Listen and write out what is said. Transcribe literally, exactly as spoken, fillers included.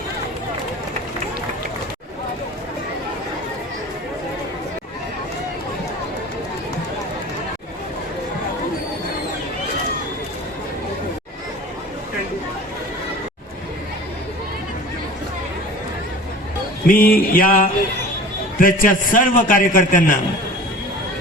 मी या ट्रस्टच्या सर्व कार्यकर्त्यांना.